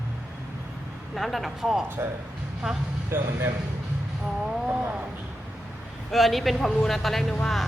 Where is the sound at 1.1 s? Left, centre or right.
Centre.